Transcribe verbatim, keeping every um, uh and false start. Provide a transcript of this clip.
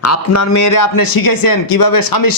আপনার মেয়েরে আপনি শিখাইছেন কিভাবে স্বামীর।